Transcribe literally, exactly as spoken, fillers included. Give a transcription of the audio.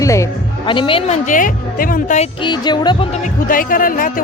आहे. आणि मेन म्हणजे ते म्हणतायत की जेवढं पण तुम्ही खुदाई कराल ना.